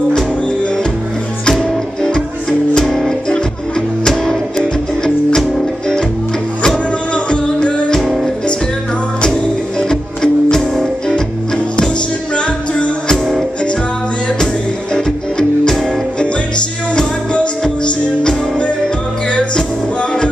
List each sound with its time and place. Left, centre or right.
1.5 s music: centre
6.6 s music: left
9.3 s music: centre
12.4 s music: left
15.0 s music: centre
19.3 s music: left